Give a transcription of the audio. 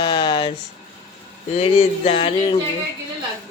ওরে দারুণ।